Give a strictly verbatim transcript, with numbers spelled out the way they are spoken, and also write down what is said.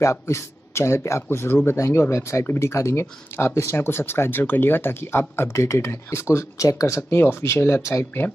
पे आप इस चैनल पे आपको ज़रूर बताएंगे और वेबसाइट पे भी दिखा देंगे। आप इस चैनल को सब्सक्राइब जरूर कर लीजिएगा ताकि आप अपडेटेड रहें। इसको चेक कर सकते हैं, ऑफिशियल वेबसाइट पे है।